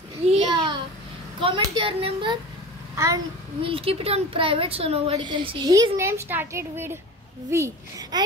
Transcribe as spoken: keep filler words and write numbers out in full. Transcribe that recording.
Yeah. Comment your number and we'll keep it on private so nobody can see. His name started with V. And